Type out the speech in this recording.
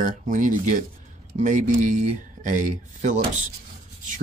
We need to get maybe a Phillips.